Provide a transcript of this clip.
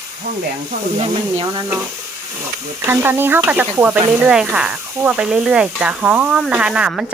ทองแดงทองเหลือง ให้มันเหนียวนะเนาะ ขั้นตอนนี้เราก็จะคั่วไปเรื่อยๆค่ะคั่วไปเรื่อยๆ จะหอมนะคะน้ำมัน